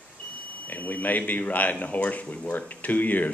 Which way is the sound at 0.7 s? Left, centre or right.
Left.